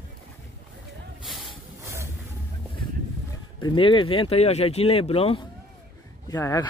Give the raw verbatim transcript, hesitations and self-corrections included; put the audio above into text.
Primeiro evento aí, ó, Jardim Leblon. Já era.